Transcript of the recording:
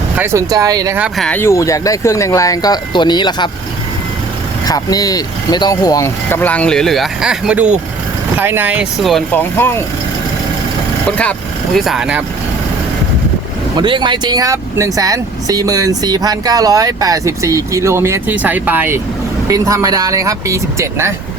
ใครสนใจนะครับ หาอยู่อยากได้เครื่องแรงๆก็ตัวนี้แหละครับ ขับนี่ไม่ต้องห่วงกำลังเหลือๆอ่ะมาดูภายในส่วนของห้อง คนขับผู้โดยสารนะครับ มาดูเลขไมล์จริงครับ 144,984 กิโลเมตรที่ใช้ไป เป็นธรรมดาเลยครับ ปี 17 นะ